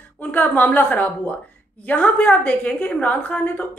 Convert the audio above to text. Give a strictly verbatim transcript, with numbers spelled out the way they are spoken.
उनका मामला ख़राब हुआ। यहाँ पे आप देखें कि इमरान खान ने तो।